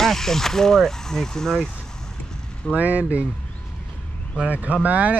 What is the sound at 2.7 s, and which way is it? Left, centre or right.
Speech, right.